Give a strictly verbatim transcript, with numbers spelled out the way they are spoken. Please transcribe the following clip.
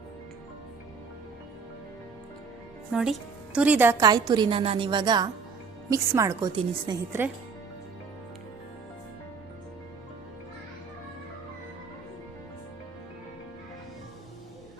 ನೋಡಿ, ತುರಿದ ಕಾಯಿ ತುರಿನ ನಾನಿವಾಗ ಮಿಕ್ಸ್ ಮಾಡ್ಕೋತೀನಿ ಸ್ನೇಹಿತರೆ.